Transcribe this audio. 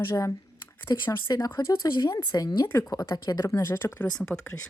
Że w tej książce jednak chodzi o coś więcej, nie tylko o takie drobne rzeczy, które są podkreślone.